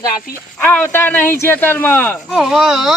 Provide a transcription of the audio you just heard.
રાતી આવતા નહીં ખેતરમાં. ઓહો.